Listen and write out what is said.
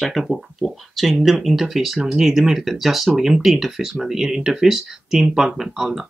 போட்டிருப்போம். ஸோ இந்த இன்டர்ஃபேஸில் வந்து எதுவுமே இருக்காது, ஜஸ்ட் ஒரு எம்டி இன்டர்ஃபேஸ் மாதிரி, interface theme park அவ்வளோதான்.